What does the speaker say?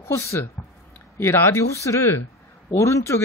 호스, 이 라디 호스를 오른쪽에.